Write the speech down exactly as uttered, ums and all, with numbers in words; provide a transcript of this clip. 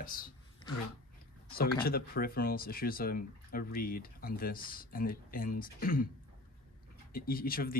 Yes. Right. So each Okay. of the peripherals issues a, a read on this, and it, and each of the